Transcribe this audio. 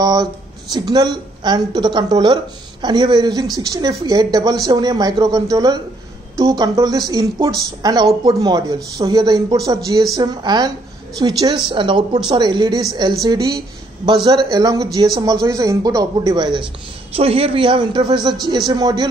signal and to the controller. And here we are using 16F877A microcontroller to control this inputs and output modules. So here the inputs are GSM and switches, and outputs are LEDs, LCD, buzzer, along with GSM also is the input output devices. So here we have interface the GSM module.